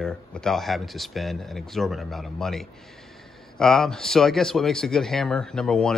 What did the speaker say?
Without having to spend an exorbitant amount of money. So I guess what makes a good hammer, number one,